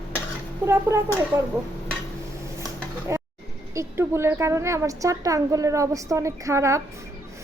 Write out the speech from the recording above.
পুরা পুরা করে করব। একটু ভুলের কারণে আমার চারটা আঙ্গুলের অবস্থা অনেক খারাপ।